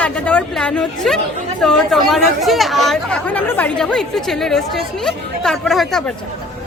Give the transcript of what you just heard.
আড্ডা দেওয়ার প্ল্যান হচ্ছে। তো তোমার হচ্ছে, আর এখন আমরা বাড়ি যাবো, একটু ছেলে রেস্ট টেস্ট নিয়ে তারপরে হয়তো আবার যাবো।